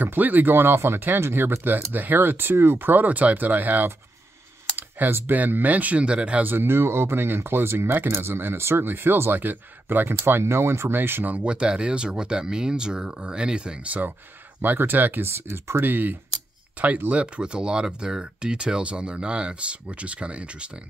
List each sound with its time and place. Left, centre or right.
0.0 s speech: right
6.4 s speech: right
11.3 s speech: centre
14.6 s speech: right